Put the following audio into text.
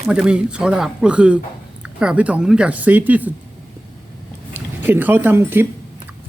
มันจะมีสองระดับก็คือระดับที่สองจะซีดที่สุด เห็นเขาทำคลิป